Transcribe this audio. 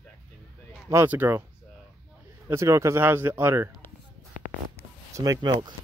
No, it's a girl. It's a girl because it has the udder to make milk.